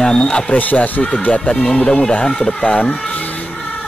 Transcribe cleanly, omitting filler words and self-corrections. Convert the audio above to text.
Mengapresiasi kegiatan ini, mudah-mudahan ke depan.